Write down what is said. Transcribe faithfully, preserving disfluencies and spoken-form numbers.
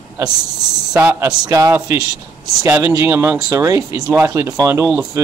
A, a scarfish scavenging amongst the reef is likely to find all the food.